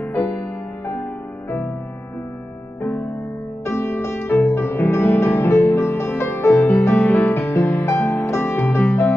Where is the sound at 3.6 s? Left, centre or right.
Left.